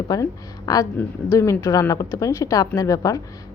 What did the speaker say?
পারেন, আর 2 মিনিটও রান্না করতে পারেন, সেটা আপনার ব্যাপার।